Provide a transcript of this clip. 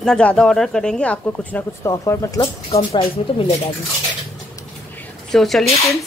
जितना ज़्यादा ऑर्डर करेंगे आपको कुछ ना कुछ तो ऑफर मतलब कम प्राइस में तो मिलेगा भी। तो चलिए फ्रेंड्स।